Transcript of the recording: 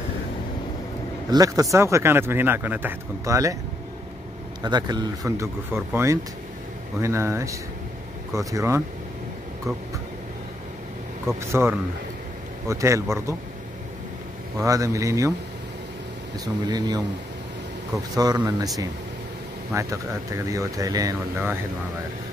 اللقطة السابقة كانت من هناك وأنا تحت كنت طالع، هذاك الفندق فور بوينت، وهنا إيش؟ كوثيرون كوبثورن اوتيل برضو، وهذا ميلينيوم اسمه ميلينيوم كوبثورن النسيم. ما أعتقد هي اوتيلين ولا واحد، ما بعرف.